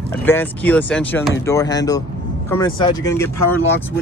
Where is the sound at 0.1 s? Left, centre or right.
Centre.